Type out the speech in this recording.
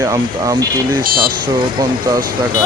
আমতলি 750 টাকা।